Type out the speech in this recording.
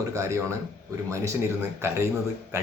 ഒരു കാര്യമാണ് ഒരു മനുഷ്യനിരുന്ന് കരയുന്നത്.